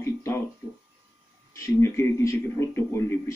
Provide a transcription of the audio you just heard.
Agitaator siin ja keegi isegi protokollib.